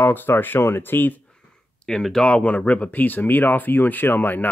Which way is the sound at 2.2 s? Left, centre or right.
Left.